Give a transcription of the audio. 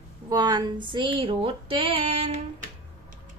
1 0 10.